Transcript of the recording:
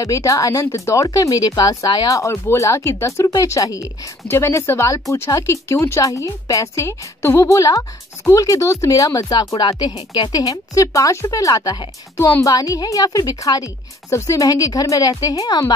बेटा अनंत दौड़कर मेरे पास आया और बोला कि 10 रुपए चाहिए। जब मैंने सवाल पूछा कि क्यों चाहिए पैसे, तो वो बोला स्कूल के दोस्त मेरा मजाक उड़ाते हैं, कहते हैं सिर्फ 5 रुपए लाता है, तू अंबानी है या फिर भिखारी, सबसे महंगे घर में रहते हैं।